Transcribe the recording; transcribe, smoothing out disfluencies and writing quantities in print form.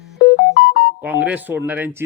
Congress सोडणाऱ्यांची.